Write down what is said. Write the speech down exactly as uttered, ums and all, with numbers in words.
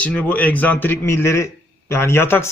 Şimdi bu egzantrik milleri yani yatak.